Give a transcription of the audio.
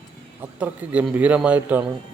അത്രയ്ക്ക് ഗംഭീരമായിട്ടാണ്.